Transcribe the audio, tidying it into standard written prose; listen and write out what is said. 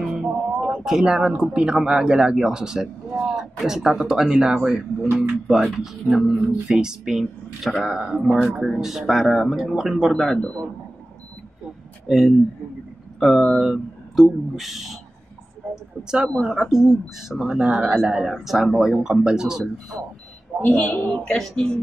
Kailangan kong pinakamaaga lagi ako sa set. Kasi tatatuan nila ako eh, buong body ng face paint tsaka markers para maging Joaquin Bordado. And Tugs. What's up, mga katugs? Sa mga nakakaalala, kasama ko yung kambal sa surf. Kashi.